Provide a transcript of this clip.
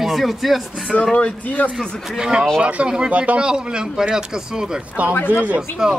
Месил тесто. Сырое тесто закрывал. Потом выпекал, блин, порядка суток. В тандыре.